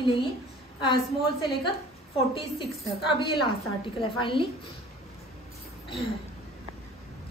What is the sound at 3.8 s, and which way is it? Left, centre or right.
Speech, centre.